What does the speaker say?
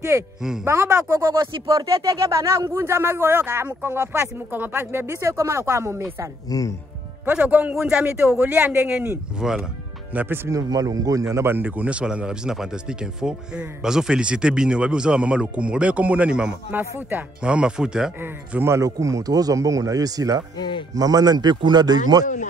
Te. Bango bakoko kosupporter te ke bana ngunzamaki koyoka mokongo pasi, mokongo pasi, mais biso ekoma lokola momesano. Mpo soki ongunzami te, okolia ndenge nini? Voilà, napesi bino vraiment longonia na bandeko nyonso balandaka biso na Fantastique Info. Bazofélicité bino, babi oza bamama lokumu. Olobai kombo nani, mama? Mafuta. Mama Mafuta. Vraiment lokumu, tozwa mbongo na yo esila. Mama nani mpe kuna?